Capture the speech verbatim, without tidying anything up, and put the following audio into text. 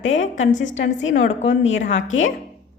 Consistency ನೋಡ್ಕೊಂಡು ನೀರು ಹಾಕಿ.